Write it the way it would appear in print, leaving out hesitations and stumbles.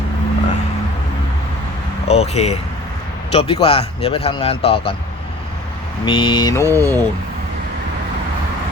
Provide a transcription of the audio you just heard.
โอเค จบดีกว่า เดี๋ยวไปทำงานต่อก่อน มีนู่น